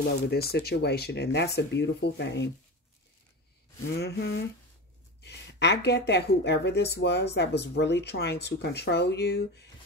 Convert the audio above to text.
Over this situation, and that's a beautiful thing. I get that whoever this was that was really trying to control you,